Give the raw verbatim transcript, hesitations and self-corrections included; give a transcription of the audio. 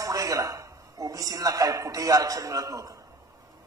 पुढे गेला. ओबीसींना काय कुठेही आरक्षण मिळत नव्हतं.